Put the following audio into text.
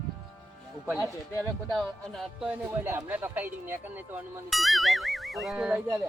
ઉપર આ તે હવે કુદા અને હતો એને હોય. એટલે હમણાં તો ખાઈ રહ્યું નેકર નહીં તો અનુમાન તૂટી જાય ને. વસ્તુ લઈ જા લે.